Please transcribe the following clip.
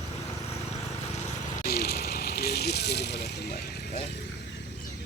ते दिसते ते मला.